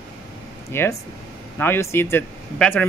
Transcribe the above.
Yes, now you see the battery.